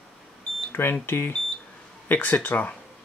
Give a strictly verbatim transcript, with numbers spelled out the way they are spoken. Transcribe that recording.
twenty, et cetera.